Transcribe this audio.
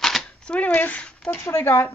So anyways, that's what I got.